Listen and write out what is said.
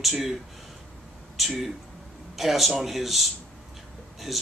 To pass on his